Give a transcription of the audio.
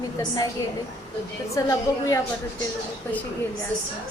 मी तर नाही गेले. तर चला बघूया बरं ते लोक कसे गेले असं.